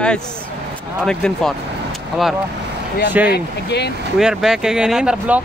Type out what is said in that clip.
Guys, অনেকদিন পর আবার সেই we are back again in.